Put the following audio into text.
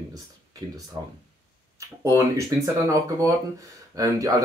Kindestraum. Und ich bin's ja dann auch geworden. Die